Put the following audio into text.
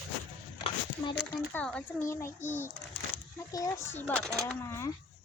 มาดูกันต่อว่าจะมีอะไรอีก เมื่อกี้ก็ชี้บอกไปแล้วนะ